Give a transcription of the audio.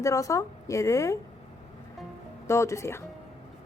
만들어서 얘를 넣어주세요.